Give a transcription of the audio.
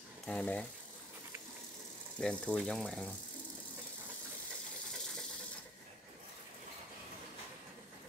Hai bé đen thui giống mẹ luôn.